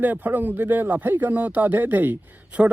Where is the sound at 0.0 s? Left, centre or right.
Right.